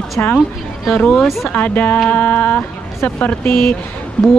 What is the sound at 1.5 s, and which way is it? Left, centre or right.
Speech, left.